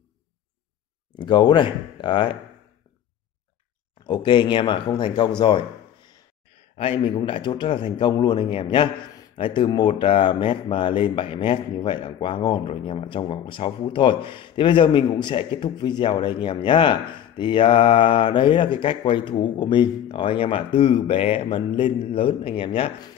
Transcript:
Gấu này, đấy. Ok anh em ạ, không thành công rồi. Đấy, mình cũng đã chốt rất là thành công luôn anh em nhá. Đấy, từ 1 mét mà lên 7 mét như vậy là quá ngon rồi anh em ạ, trong vòng có 6 phút thôi. Thì bây giờ mình cũng sẽ kết thúc video ở đây anh em nhá. Thì đấy là cái cách quay thú của mình đó anh em ạ, từ bé mà lên lớn anh em nhá.